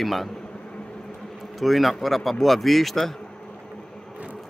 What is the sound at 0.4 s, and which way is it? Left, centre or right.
Vehicle, centre.